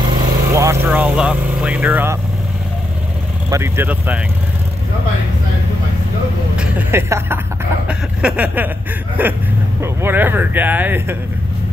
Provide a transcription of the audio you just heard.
Washed her all up, cleaned her up. But he did a thing. Somebody decided to put my snow blower in there. Whatever, guy.